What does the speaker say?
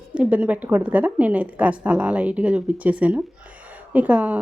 ఇబ్బంది పెట్టకూడదు కదా, నేనైతే కాస్త అలా లైట్గా చూపించేసాను. ఇక.